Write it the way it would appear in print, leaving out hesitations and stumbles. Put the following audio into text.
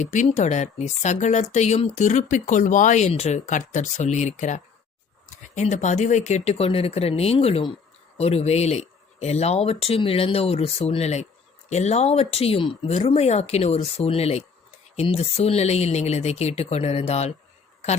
பின்தொடர், நீ சகலத்தையும் திருப்பிக் கொள்வாய் என்று கர்த்தர் சொல்லியிருக்கிறார். இந்த பதிவை கேட்டுக்கொண்டிருக்கிற நீங்களும் ஒரு வேளை எல்லாவற்றையும் இழந்த ஒரு சூழ்நிலை, எல்லாவற்றையும் வெறுமையாக்கின ஒரு சூழ்நிலை, இந்த சூழ்நிலையில் நீங்கள் இதை கேட்டுக்கொண்டிருந்தால்.